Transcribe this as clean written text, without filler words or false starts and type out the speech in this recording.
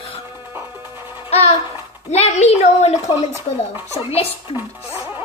Let me know in the comments below. So let's do this.